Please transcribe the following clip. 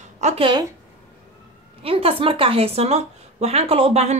Okay, intaas markaa haysano, waxaan kaloo u baahan.